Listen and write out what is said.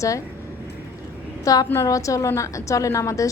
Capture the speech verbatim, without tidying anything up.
যায়। তো আপনারাও চলো না, চলেন আমাদের।